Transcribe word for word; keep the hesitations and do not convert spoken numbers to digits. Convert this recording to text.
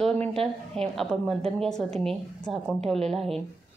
दोन मिनटं हे आपण मध्यम गॅसवरती मी झाकून ठेवलेलं आहे.